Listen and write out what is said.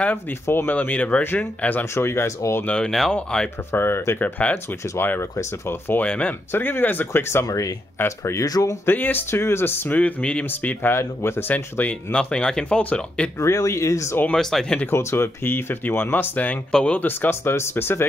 Have the 4mm version. As I'm sure you guys all know now, I prefer thicker pads, which is why I requested for the 4mm. So to give you guys a quick summary, as per usual, the ES2 is a smooth medium speed pad with essentially nothing I can fault it on. It really is almost identical to a P51 Mustang, but we'll discuss those specifics.